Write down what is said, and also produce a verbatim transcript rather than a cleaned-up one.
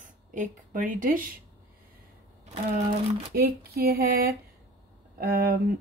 एक बड़ी डिश। एक ये है।